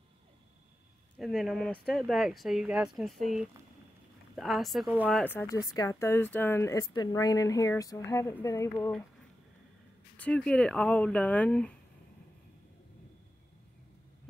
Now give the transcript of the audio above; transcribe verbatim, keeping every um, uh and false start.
And then I'm gonna step back so you guys can see the icicle lights. I just got those done. It's been raining here, so I haven't been able to get it all done.